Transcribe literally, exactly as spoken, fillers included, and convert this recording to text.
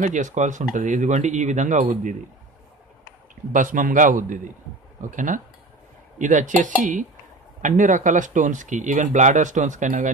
చేసుకోవాల్సి ఉంటుంది. ఇదిగోండి, ఈ విధంగా అవుద్ది, ఇది భస్మంగా అవుద్ది ఇది. ఓకేనా? ఇది వచ్చేసి అన్ని రకాల స్టోన్స్కి, ఈవెన్ బ్లాడర్ స్టోన్స్కైనా కానీ.